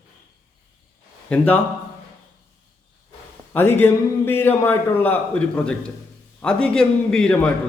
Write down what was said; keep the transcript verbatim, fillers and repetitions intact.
എന്താ അതിഗംഭീരമായിട്ടുള്ള ഒരു പ്രൊജക്റ്റ്, അതിഗംഭീരമായിട്ടുള്ള.